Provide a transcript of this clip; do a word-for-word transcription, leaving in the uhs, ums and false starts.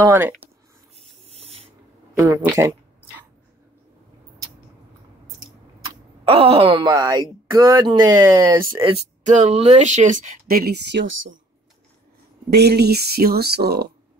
On it. Mm, okay. Oh my goodness. It's delicious. Delicioso. Delicioso.